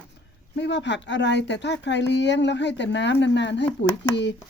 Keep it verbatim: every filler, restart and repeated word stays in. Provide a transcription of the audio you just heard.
ไม่ว่าผักอะไรแต่ถ้าใครเลี้ยงแล้วให้แต่น้ำนานๆให้ปุ๋ยที